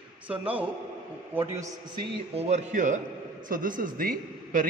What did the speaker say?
So now what you see over here, so this is the